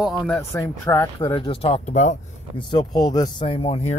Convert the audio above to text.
On that same track that I just talked about, you can still pull this same one here.